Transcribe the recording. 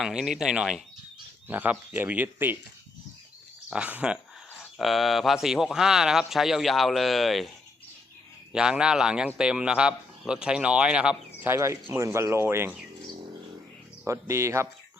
นิดๆหน่อยๆนะครับ อย่าไปยึดติด ภาษี65นะครับ ใช้ยาวๆเลย ยางหน้าหลังยังเต็มนะครับ รถใช้น้อยนะครับ ใช้ไว้10,000กว่าโลเอง รถดีครับ